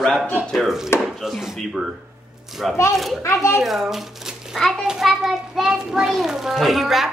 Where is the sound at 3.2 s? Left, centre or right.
Left.